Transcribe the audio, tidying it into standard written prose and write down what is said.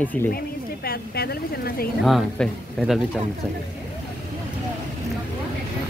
इसीलिए। इसलिए पैदल भी चलना चाहिए ना। हाँ, पैदल भी चलना चाहिए।